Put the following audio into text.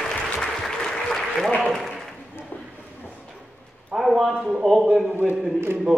Welcome. I want to open with an invocation.